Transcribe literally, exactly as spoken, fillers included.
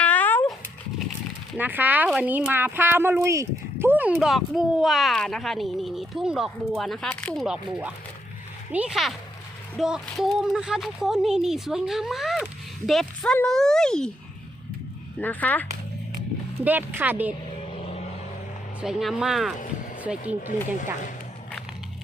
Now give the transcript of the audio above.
ว นะคะ วันนี้มาพามาลุยทุ่งดอกบัวนะคะ นี่นี่นี่ทุ่งดอกบัวนะคะ ทุ่งดอกบัว นี่ค่ะ ดอกตูมนะคะ ทุกคนนี่นี่สวยงามมาก เด็ดซะเลย นะคะ เด็ดค่ะเด็ด สวยงามมาก สวยจริงๆจังๆ